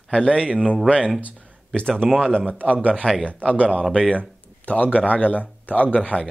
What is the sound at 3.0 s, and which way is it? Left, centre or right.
Speech, left.